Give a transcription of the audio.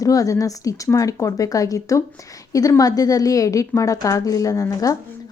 ಅದನ್ನು ಸ್ಟಿಚ್ ಮಾಡಿ ಕೊಡಬೇಕಾಗಿತ್ತು. ಇದ್ರ ಮಧ್ಯದಲ್ಲಿ ಎಡಿಟ್ ಮಾಡೋಕ್ಕಾಗಲಿಲ್ಲ ನನಗೆ.